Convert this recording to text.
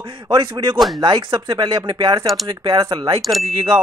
और इस वीडियो को लाइक सबसे पहले अपने प्यार से हाथों से एक प्यारा सा लाइक कर दीजिएगा।